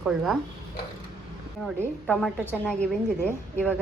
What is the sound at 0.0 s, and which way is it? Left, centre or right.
Speech, centre.